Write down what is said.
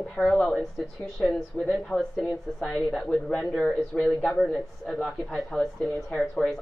Parallel institutions within Palestinian society that would render Israeli governance of occupied Palestinian territories.